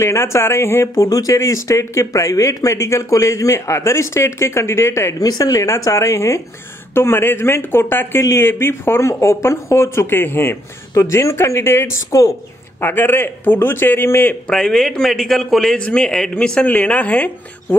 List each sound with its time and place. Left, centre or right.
0.0 s speech: left
5.2 s speech: left
6.9 s a man's voice: left
8.2 s speech: left
8.5 s speech: left
11.0 s speech: left
12.8 s a man's voice: left
14.5 s a man's voice: centre
16.6 s speech: left